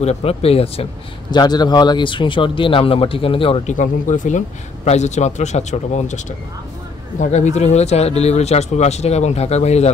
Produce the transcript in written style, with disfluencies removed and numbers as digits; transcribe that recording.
করে আপনারা পেয়ে যাচ্ছেন। যার যেটা ভালো লাগে স্ক্রিনশট দিয়ে নাম, নাম্বার, ঠিকানা দিয়ে অর্ডারটি কনফার্ম করে ফেলুন। প্রাইস হচ্ছে মাত্র 750 টাকা। ঢাকার ভিতরে হলে ডেলিভারি চার্জ পড়বে 80 টাকা এবং ঢাকার বাইরে যারা